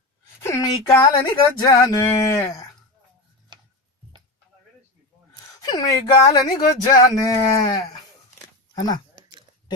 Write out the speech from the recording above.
మీ కాలని గజ్జానే, మీ కాలని గొజ్జానే అన్నా.